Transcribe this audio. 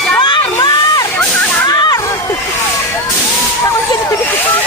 Mar! Mar! Mar! Takot.